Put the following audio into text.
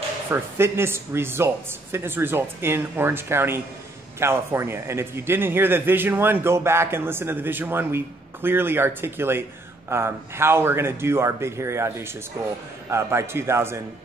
For fitness results in Orange County, California. And if you didn't hear the vision one, go back and listen to the vision one. We clearly articulate how we're going to do our big, hairy, audacious goal by 2000.